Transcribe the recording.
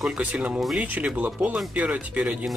Сколько сильно мы увеличили, было пол ампера, теперь 1.